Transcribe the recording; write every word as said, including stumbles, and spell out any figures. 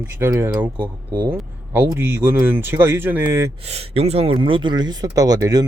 기다려야 나올 것 같고, 아우디 이거는 제가 예전에 영상을 업로드를 했었다가 내렸.